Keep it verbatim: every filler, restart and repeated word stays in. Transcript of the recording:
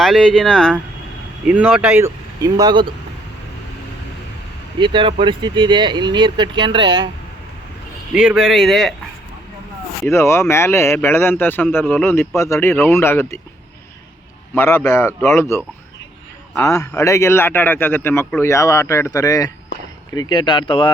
ಕಾಲೇಜಿನ ಹಿನ್ನೋಟ ಇದು, ಹಿಂಭಾಗದ್ದು. ಈ ಥರ ಪರಿಸ್ಥಿತಿ ಇದೆ. ಇಲ್ಲಿ ನೀರು ಕಟ್ಕೊಂಡ್ರೆ ನೀರು ಬೇರೆ ಇದೆ. ಇದು ಮೇಲೆ ಬೆಳೆದಂಥ ಸಂದರ್ಭದಲ್ಲೂ ಒಂದು ಇಪ್ಪತ್ತು ಅಡಿ ರೌಂಡ್ ಆಗುತ್ತೆ ಮರ ಬೆ ದೊಡ್ಡದು. ಅಡೆಗೆಲ್ಲ ಆಟ ಆಡೋಕ್ಕಾಗತ್ತೆ ಮಕ್ಕಳು. ಯಾವ ಆಟ ಆಡ್ತಾರೆ? ಕ್ರಿಕೆಟ್ ಆಡ್ತವ.